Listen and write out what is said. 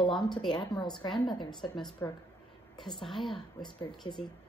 Belonged to the Admiral's grandmother, said Miss Brooke. Keziah, whispered Kizzy.